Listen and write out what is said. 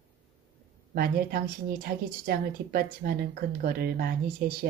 만일 당신이 자기 주장을 뒷받침하는 근거를 많이 제시하면.